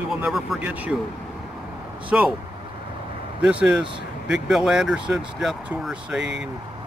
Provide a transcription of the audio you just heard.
We will never forget you. So, this is Big Bill Anderson's Death Tour saying